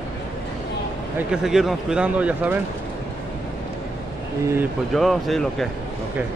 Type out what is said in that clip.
Hay que seguirnos cuidando, ya saben. Y pues yo sí, lo que.